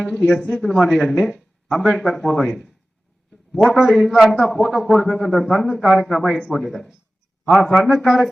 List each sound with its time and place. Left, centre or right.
0.0 s speech: centre
0.7 s a man's voice: centre